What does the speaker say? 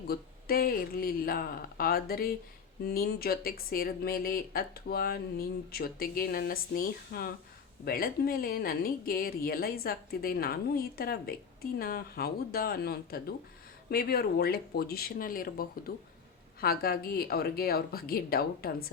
ಗೊತ್ತೇ ಇರಲಿಲ್ಲ. ಆದರೆ ನಿನ್ನ ಜೊತೆಗೆ ಸೇರಿದ ಮೇಲೆ ಅಥವಾ ನಿನ್ನ ಜೊತೆಗೆ ನನ್ನ ಸ್ನೇಹ ಬೆಳೆದ ಮೇಲೆ ನನಗೆ ರಿಯಲೈಸ್ ಆಗ್ತಿದೆ, ನಾನು ಈ ಥರ ವ್ಯಕ್ತಿನ, ಹೌದಾ ಅನ್ನುವಂಥದ್ದು. ಮೇ ಬಿ ಅವರು ಒಳ್ಳೆ ಪೊಸಿಷನಲ್ಲಿರಬಹುದು, ಹಾಗಾಗಿ ಅವ್ರಿಗೆ ಅವ್ರ ಬಗ್ಗೆ ಡೌಟ್ ಅನ್ಸುತ್ತೆ.